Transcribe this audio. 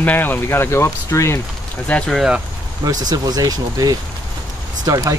Maryland, we gotta go upstream, because that's where most of civilization will be. Start hiking.